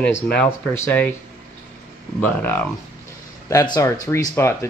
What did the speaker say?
In his mouth per se, but that's our 3-spot.